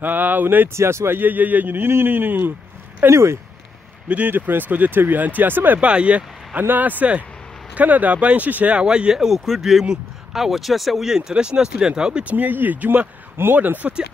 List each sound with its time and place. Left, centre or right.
0.0 s speech: right
0.7 s speech: right
1.2 s speech: right
3.1 s speech: right
4.3 s speech: right
5.8 s speech: right
6.7 s speech: right
8.7 s speech: centre
12.3 s speech: right
13.4 s speech: right
13.8 s speech: right